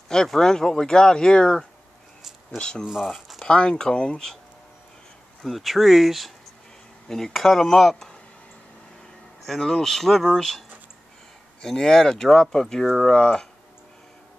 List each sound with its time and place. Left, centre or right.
0.1 s speech: centre
2.8 s speech: centre
3.1 s a sound: centre
3.4 s speech: centre
5.4 s speech: centre
7.1 s speech: centre
9.5 s speech: centre
11.6 s speech: centre